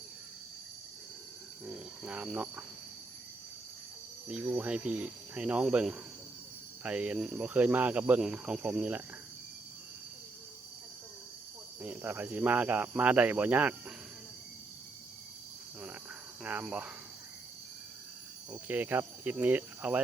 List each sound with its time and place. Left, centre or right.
1.6 s cricket: centre
4.3 s speech: centre
6.8 s speech: centre
11.8 s speech: right
16.4 s speech: right
18.5 s speech: right